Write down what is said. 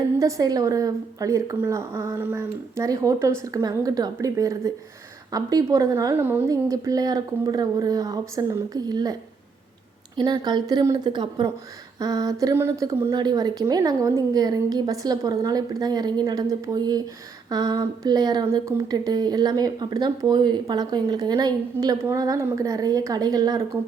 இந்த சைடில் ஒரு வழி இருக்கும்ல, நம்ம நிறைய ஹோட்டல்ஸ் இருக்குமே, அங்கிட்டு அப்படி போயிடுறது. அப்படி போகிறதுனால நம்ம வந்து இங்கே பிள்ளையாரை கும்பிடுற ஒரு ஆப்ஷன் நமக்கு இல்லை. ஏன்னா திருமணத்துக்கு அப்புறம், திருமணத்துக்கு முன்னாடி வரைக்குமே நாங்கள் வந்து இங்கே இறங்கி பஸ்ஸில் போகிறதுனால இப்படி தான் இறங்கி நடந்து போய் பிள்ளையாரை வந்து கும்பிட்டுட்டு எல்லாமே அப்படி தான் போய் பழக்கம் எங்களுக்கு. ஏன்னா இங்கே போனால் தான் நமக்கு நிறைய கடைகள்லாம் இருக்கும்.